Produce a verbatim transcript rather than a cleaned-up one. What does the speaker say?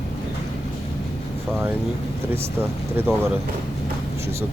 Файні. триста три долари. шістсот.